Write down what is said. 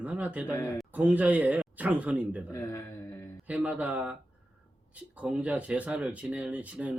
얼마나 대단해. 공자의 장손인데다. 예. 해마다 공자 제사를 지내는.